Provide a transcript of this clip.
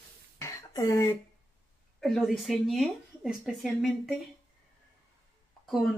Lo diseñé especialmente con